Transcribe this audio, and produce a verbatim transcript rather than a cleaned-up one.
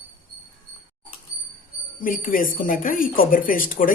Milk వేసుకున్నాక ఈ కొబ్బరి పేస్ట్ కూడా.